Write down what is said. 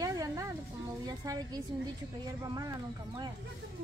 Ya de andar, como ya sabe que hice un dicho que hierba mala nunca muere.